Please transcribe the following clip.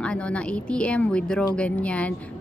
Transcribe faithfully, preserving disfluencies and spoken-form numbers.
ano, ng A T M, withdraw, ganyan.